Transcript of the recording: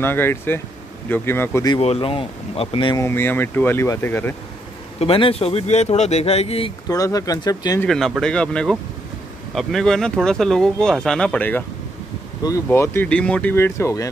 Guide से, जो कि मैं खुद ही बोल रहा हूँ, अपने मुँह मियाँ मिट्टू वाली बातें कर रहे हैं। तो मैंने शोभित भैया थोड़ा देखा है कि थोड़ा सा कंसेप्ट चेंज करना पड़ेगा अपने को है ना, थोड़ा सा लोगों को हंसाना पड़ेगा, क्योंकि बहुत ही डीमोटिवेट से हो गए हैं।